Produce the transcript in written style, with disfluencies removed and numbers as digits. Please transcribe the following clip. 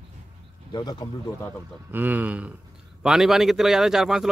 जब तक कंप्लीट होता है तब तक। पानी कितने लग जाते हैं? 4-5।